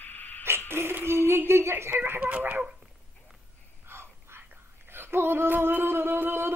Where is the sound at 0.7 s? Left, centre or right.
Right.